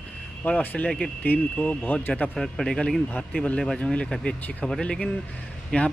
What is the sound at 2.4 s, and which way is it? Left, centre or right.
Speech, centre.